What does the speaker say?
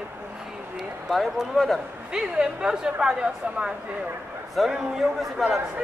Pou vire. M pa reponn ou, madam. Vire, m bezwen pale ansanm avè w. Zanmi m ou ye, ou bezwen pale avè m?